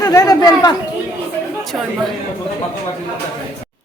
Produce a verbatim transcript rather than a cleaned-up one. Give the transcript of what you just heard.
জয় মা।